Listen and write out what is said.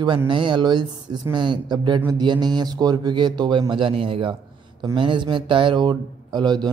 भाई नए अलॉयज इसमें अपडेट में दिए नहीं है स्कॉर्पियो के, तो भाई मज़ा नहीं आएगा। तो मैंने इसमें टायर और अलॉय दोनों।